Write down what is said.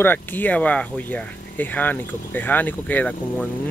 Por aquí abajo ya es Jánico, porque Jánico queda como en un